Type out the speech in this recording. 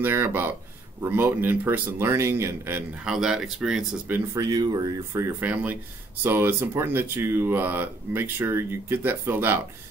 There about remote and in-person learning and how that experience has been for you or for your family. So it's important that you make sure you get that filled out.